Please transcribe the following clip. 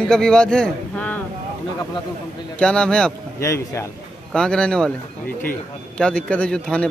का विवाद है? हाँ। क्या नाम है आपका? जय विशाल। कहाँ के रहने वाले हैं? रीठी। क्या दिक्कत है जो थाने?